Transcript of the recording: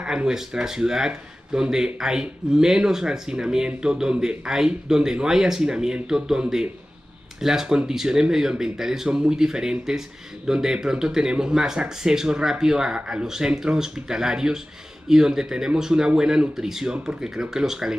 A nuestra ciudad, donde hay menos hacinamiento, donde no hay hacinamiento, donde las condiciones medioambientales son muy diferentes, donde de pronto tenemos más acceso rápido a los centros hospitalarios y donde tenemos una buena nutrición, porque creo que los